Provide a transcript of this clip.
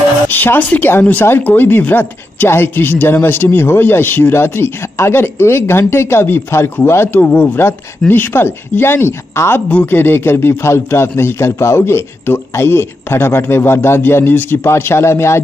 शास्त्र के अनुसार कोई भी व्रत, चाहे कृष्ण जन्माष्टमी हो या शिवरात्रि, अगर 1 घंटे का भी फर्क हुआ तो वो व्रत निष्फल, यानी आप भूखे रहकर भी फल प्राप्त नहीं कर पाओगे। तो आइए फटाफट में वरदान दिया न्यूज की पाठशाला में आज।